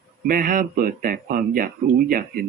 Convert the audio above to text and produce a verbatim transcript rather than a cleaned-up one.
แม่ห้ามเปิดแต่ความอยากรู้อยากเห็น